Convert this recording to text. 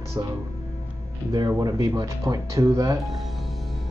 So there wouldn't be much point to that.